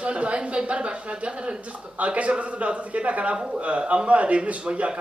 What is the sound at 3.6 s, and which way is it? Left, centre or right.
A man's voice, right.